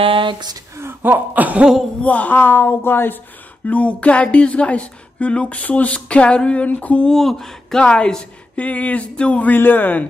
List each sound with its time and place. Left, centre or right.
1.0 s a sound: right
2.0 s a woman's voice: left
3.6 s speech: left
7.1 s speech: centre
7.8 s speech: left
9.5 s a woman's voice: left